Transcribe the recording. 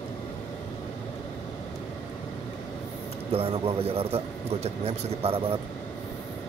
Jalanan pulang ke Jakarta, gue cek Maps lagi parah banget.